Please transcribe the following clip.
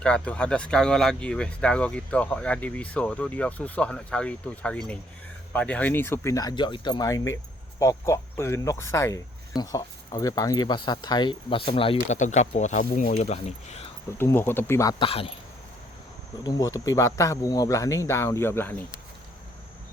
Wabarakatuh. Ado sekaro lagi weh, sedaro kito hok jadi biso tu dio susoh nok cari tu cari ni. Pado hari ni Supi nok ajok kito mai ambik pokok ปืนนกไส้. Hok ore panggil bahaso Thai, bahaso Melayu kato gapo tahu bungo yo belah ni. Duk tumbuh ko tepi batah ni. Duk tumbuh tepi batah, bungo belah ni, daun dio belah ni.